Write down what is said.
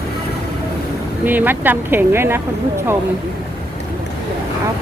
มีมัดจำเข่งด้วยนะคุณผู้ชม เอา